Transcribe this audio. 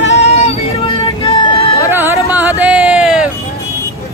Har Har Mahadev.